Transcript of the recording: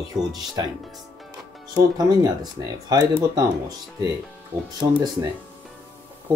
表示したいんです。そのためにはですね、ファイルボタンを押して、オプションですね。こ